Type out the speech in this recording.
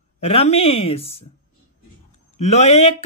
Ramesh. लएक।